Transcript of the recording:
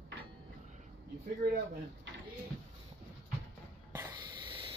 You figure it out, man.